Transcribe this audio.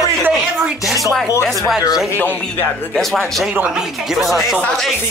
Everything. That's why Jay don't be. That's why Jay don't be giving her so much.